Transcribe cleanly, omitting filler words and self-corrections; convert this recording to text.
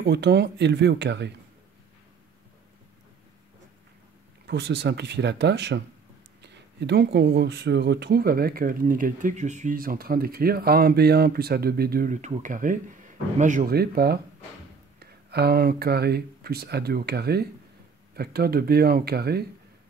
Autant élevé au carré. Pour se simplifier la tâche, et donc on se retrouve avec l'inégalité que je suis en train d'écrire, A1B1 plus A2B2 le tout au carré, majoré par A1 au carré plus A2 au carré, facteur de B1 au carré.